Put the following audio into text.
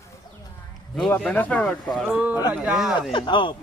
నువ్వు ఆ బెండస్పై పట్టుకో. అది.